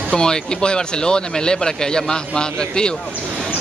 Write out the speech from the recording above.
Como equipos de Barcelona, Emelec, para que haya más atractivo.